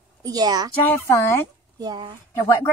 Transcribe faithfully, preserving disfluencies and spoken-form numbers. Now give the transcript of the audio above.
Yeah. Did you have fun? Yeah. Now, what grade?